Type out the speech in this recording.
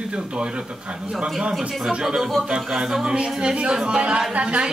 Dėl to yra ta kainos bangavimas. Pradžioj gali būt ta kaina neiškirsta.